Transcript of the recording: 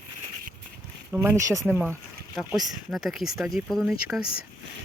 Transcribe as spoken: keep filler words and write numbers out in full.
Ну, у мене зараз нема. Так, ось на такій стадії полуничка ось.